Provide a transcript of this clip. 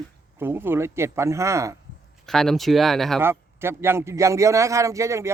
สูงสุดเลย7,500 ค่าน้ำเชื้อนะครับ ครับจะอย่างเดียวนะค่าน้ำเชื้ออย่างเดียว